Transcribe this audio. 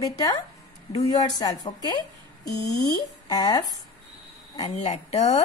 Beta, do yourself, okay? E, F and letter.